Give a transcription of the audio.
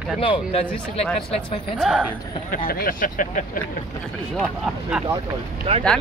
Genau, da siehst du gleich, kannst du gleich zwei Fans mitnehmen. Erwischt. So. Schönen Tag euch. Danke.